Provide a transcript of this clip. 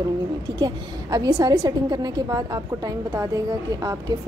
करूँगी मैं, ठीक है। अब ये सारे सेटिंग करने के बाद आपको टाइम बता देगा कि आपके।